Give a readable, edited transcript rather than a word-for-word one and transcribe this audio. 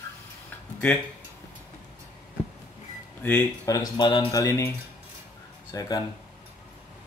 Oke. Jadi pada kesempatan kali ini saya akan